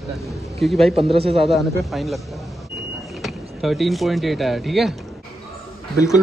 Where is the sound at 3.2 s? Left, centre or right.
Centre.